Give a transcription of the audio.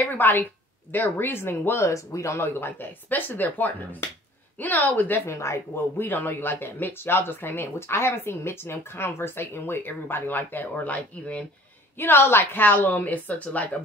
Everybody, their reasoning was, we don't know you like that. Especially their partners. You know, it was definitely like, well, we don't know you like that. Mitch, y'all just came in, which I haven't seen Mitch and them conversating with everybody like that. Or like even, you know, like Callum is such a, like a